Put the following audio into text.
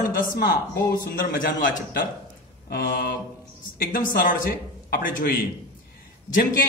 10માં બહુ સુંદર મજાનું આ ચેપ્ટર એકદમ સરળ છે. આપણે જોઈએ, જેમ કે.